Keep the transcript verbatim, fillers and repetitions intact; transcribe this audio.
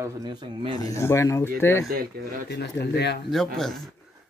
Estados Unidos en Maryland. Bueno, usted. De nuestra aldea. Yo pues.